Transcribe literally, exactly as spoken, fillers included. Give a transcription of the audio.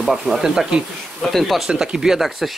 Zobaczmy, a ten taki, a ten patrz, ten taki biedak se.